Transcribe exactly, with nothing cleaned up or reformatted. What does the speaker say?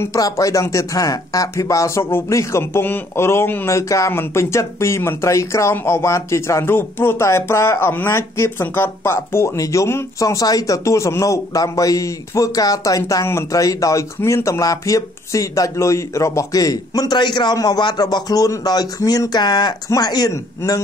ប្រាប់ឲ្យដឹងទៀតថា អភិបាលស្រុករូបនេះកំពុងរងនៅការមិនពេញចិត្តពីមន្ត្រីក្រោមឱវាទជាច្រើនរូប ព្រោះតែប្រើអំណាចគៀបសង្កត់បក្សពួកនិយម សង្ស័យទទួលសំណូកដើម្បីធ្វើការតែងតាំងមន្ត្រីដោយគ្មានតម្លាភាពស៊ីដាច់លុយរបស់គេ។ មន្ត្រីក្រោមឱវាទរបស់ខ្លួនដោយគ្មានការខ្មាស់អៀននិង